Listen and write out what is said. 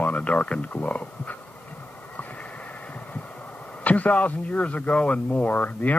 On a darkened globe. 2,000 years ago and more, the